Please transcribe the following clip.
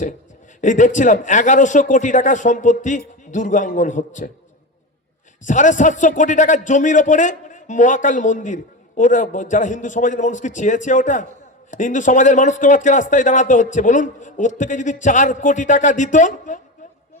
এই দেখছিলাম 1100 কোটি টাকা সম্পত্তি দুর্গাঙ্গন হচ্ছে, 750 কোটি টাকা জমির ওপরে মহাকাল মন্দির। ওরা যারা হিন্দু সমাজের মানুষকে চেয়েছে, ওটা হিন্দু সমাজের মানুষকে আজকে রাস্তায় দাঁড়াতে হচ্ছে। বলুন, ওর থেকে যদি 4 কোটি টাকা দিত।